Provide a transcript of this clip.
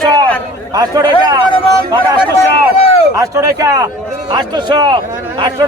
800 টাকা, 800, 800 টাকা, 800, 800।